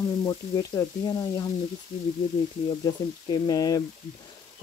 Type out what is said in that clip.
हमें मोटिवेट करती है ना, या हमने किसी की वीडियो देख ली। अब जैसे कि मैं।